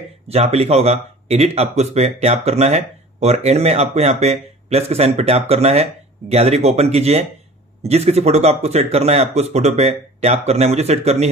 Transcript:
जहां पे लिखा होगा एडिट, आपको उस पर टैप करना है और एंड में आपको यहाँ पे प्लस के साइन पे टैप करना है। गैलरी को ओपन कीजिए, जिस किसी फोटो को आपको सेट करना है आपको उस फोटो पे टैप करना है। मुझे सेट करनी